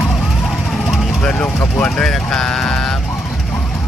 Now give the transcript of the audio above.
มีเพื่อนร่วมขบวนด้วยนะครับ